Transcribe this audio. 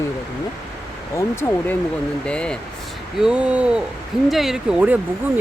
이거든요. 엄청 오래 묵었는데 요 굉장히 이렇게 오래 묵으면.